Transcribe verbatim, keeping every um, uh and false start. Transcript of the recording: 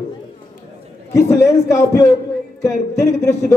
किस लेंस का उपयोग कर दीर्घ दृष्टि?